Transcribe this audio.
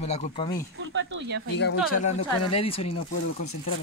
La culpa a mí. Culpa tuya, fue. Diga, voy charlando con el Edison y no puedo concentrar.